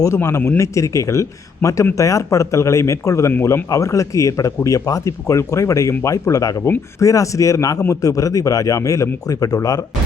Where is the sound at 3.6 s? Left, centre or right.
Left.